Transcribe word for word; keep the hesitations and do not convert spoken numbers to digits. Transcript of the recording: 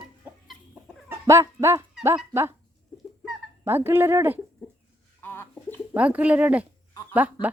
ബാ ബാ ബാ ബാ, ബാക്കിയുള്ളവരോടെ ബാക്കിയുള്ളവരോടെ ബാ ബാ.